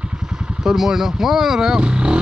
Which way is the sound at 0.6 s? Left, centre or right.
Centre.